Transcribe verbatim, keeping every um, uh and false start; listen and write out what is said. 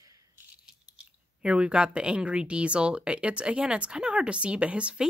Here we've got the angry Diesel. It's, again, it's kind of hard to see, but his face